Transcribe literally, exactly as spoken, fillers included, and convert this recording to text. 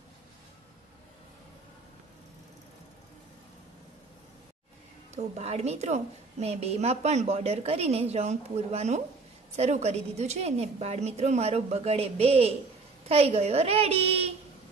તો બાળમિત્રો, મેં બેમાં પણ બોર્ડર કરીને રંગ પૂરવાનું શરૂ કરી દીધું છે ને બાળમિત્રો, મારો બગડે બે થઈ ગયો રેડી.